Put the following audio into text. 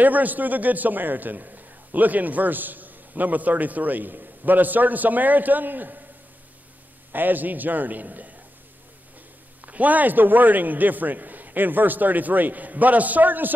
Deliverance through the Good Samaritan. Look in verse number 33. But a certain Samaritan, as he journeyed. Why is the wording different in verse 33? But a certain